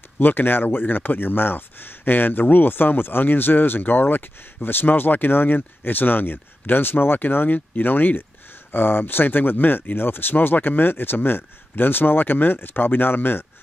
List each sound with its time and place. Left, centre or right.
0.2 s speech: left